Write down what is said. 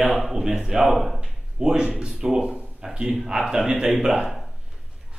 O Mestre Alga. Hoje estou aqui rapidamente aí para